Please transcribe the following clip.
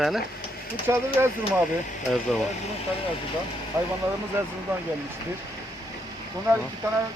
Yani Bu çadır Erzurum abi. Erzurum. Erzurum Sarıgazi'den. Hayvanlarımız Erzurum'dan gelmiştir. Bunlar iki tane.